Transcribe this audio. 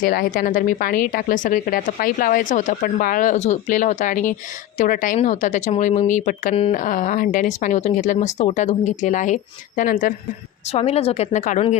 आहे. त्यानंतर मी पाणी टाकलं सगळीकडे. आता पाईप लावायचा होता, पण बाळ झोपलेला होता आणि तेवढा टाईम नव्हता, त्याच्यामुळे मग मी पटकन हंड्यानेच पाणी ओतून घेतलं. मस्त ओटा धुवून घेतलेला आहे. त्यानंतर स्वामीला झोक्यातनं काढून.